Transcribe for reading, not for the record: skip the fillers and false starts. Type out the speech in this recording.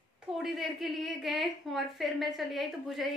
थोड़ी देर के लिए गए और फिर मैं चली आई। तो मुझे।